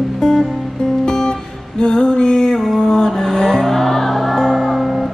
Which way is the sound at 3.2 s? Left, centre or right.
Centre.